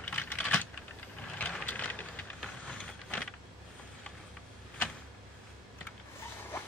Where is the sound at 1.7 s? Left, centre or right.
Centre.